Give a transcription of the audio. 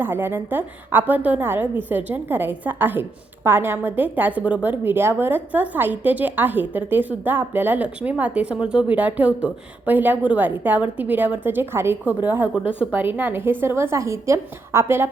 झाल्यानंतर आपण तो नारळ विसर्जन करायचा आहे पाण्यामध्ये. त्याचबरोबर विड्यावरच साहित्य जे आहे तर ते सुद्धा आपल्याला लक्ष्मी मातेसमोर जो विडा ठेवतो पहिल्या गुरुवारी, त्यावरती विड्यावरचं जे खारी खोबरं, हळकुंड, सुपारी, नाणं हे सर्व साहित्य आपल्याला.